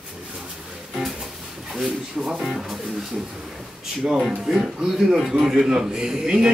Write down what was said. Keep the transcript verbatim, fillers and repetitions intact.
え、後ろわざとハートにしてるんですよね。違うんです。え、偶然なんですか？偶然なんです。みんな。